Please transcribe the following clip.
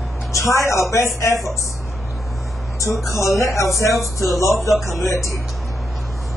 Try our best efforts to connect ourselves to the North York community.